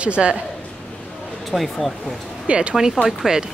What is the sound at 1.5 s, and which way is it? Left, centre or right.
Speech, centre.